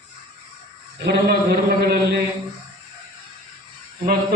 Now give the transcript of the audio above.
ಧರ್ಮ ಧರ್ಮಗಳಲ್ಲಿ ಮತ್ತು.